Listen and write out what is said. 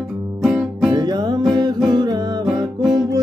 Ella me juraba con